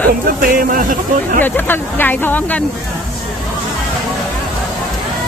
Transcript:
ผมก็เซมา เดี๋ยวจะหงายท้องกัน